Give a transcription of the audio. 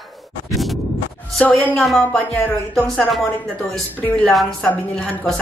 So, ayan nga mga panyero, itong Saramonic na to is free lang sa binilhan ko sa